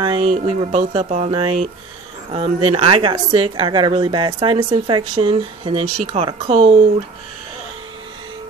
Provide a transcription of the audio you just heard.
We were both up all night. Then I got sick. I got a really bad sinus infection, and then she caught a cold.